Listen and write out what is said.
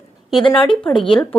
இதன் அடிப்படையில்.